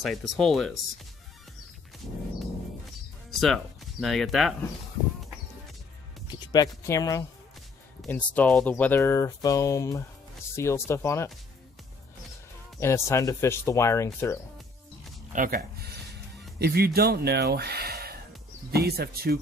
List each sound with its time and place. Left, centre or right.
0.0 s speech: centre
3.3 s speech: centre
6.2 s speech: centre
12.8 s speech: centre
15.3 s speech: right